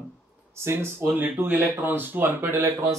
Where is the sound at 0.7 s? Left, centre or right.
Right.